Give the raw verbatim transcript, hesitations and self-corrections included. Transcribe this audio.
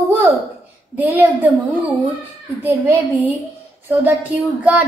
Work. They left the Mangur with their baby so that he would guard.